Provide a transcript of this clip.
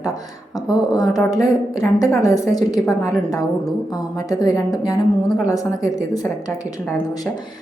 കേട്ടോ. അപ്പോൾ ടോട്ടൽ രണ്ട് കളേഴ്സേ ചുരുക്കി പറഞ്ഞാൽ ഉണ്ടാവുള്ളൂ. മറ്റത് രണ്ടും ഞാൻ മൂന്ന് കളേഴ്സാണ് കരുതിയത് സെലക്ട് ആക്കിയിട്ടുണ്ടായിരുന്നു. പക്ഷേ